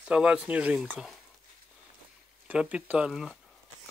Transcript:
Салат снежинка. Капитально.